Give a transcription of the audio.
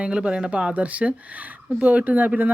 പറയണം. അപ്പോൾ ആദർശ് പോയിട്ട് പിന്നെ.